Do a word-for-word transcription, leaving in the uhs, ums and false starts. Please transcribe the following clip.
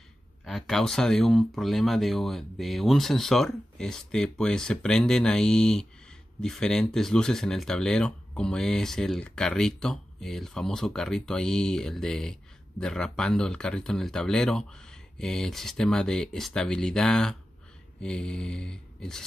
A causa de un problema de, de un sensor, este, pues se prenden ahí diferentes luces en el tablero, como es el carrito, el famoso carrito ahí, el de derrapando el carrito en el tablero, el sistema de estabilidad, eh, el